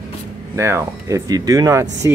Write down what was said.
Now, if you do not see